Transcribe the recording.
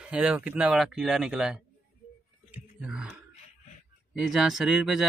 ये देखो कितना बड़ा कीड़ा निकला है। देखो ये जहाँ शरीर पे।